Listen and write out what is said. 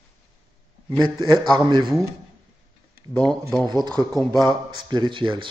Armez-vous dans votre combat spirituel.